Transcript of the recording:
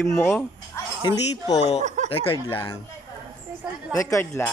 Mo? Hindi po. Record lang. Record lang.